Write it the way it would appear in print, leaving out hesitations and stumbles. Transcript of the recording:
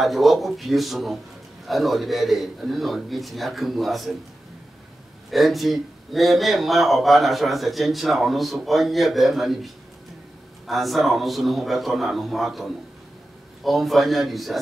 Deɛ wakɔ pie so no, ɛna ɔde bɛyɛ dɛ, ɛno na ɔde bɛtumi aka mu asɛm. Nti me mma ɔbaa no assurance sɛ kyenkyen a ɔno nso ɔnyɛ bɛrima no bi ansa na ɔno nso ne ho bɛtɔ no a ne ho atɔ no, ɔmfa nya adesua.